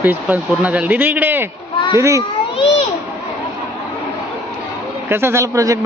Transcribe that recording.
Piece पण पूर्ण झालं. दीदी, इकडे. दीदी, कसा झाला प्रोजेक्ट?